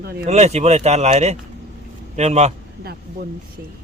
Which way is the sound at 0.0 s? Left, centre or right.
Right.